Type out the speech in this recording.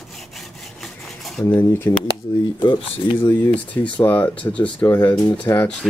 And then you can easily use T-slot to just go ahead and attach